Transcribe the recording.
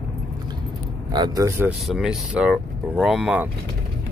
This is Mr. Roman.